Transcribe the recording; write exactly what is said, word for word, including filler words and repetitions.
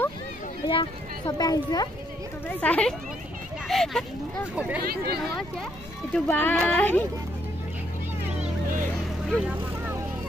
এয়া চবে আহিছে চাই। এইটো বাই।